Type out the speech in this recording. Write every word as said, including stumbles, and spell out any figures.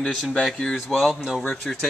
Condition back here as well, no rips or tears.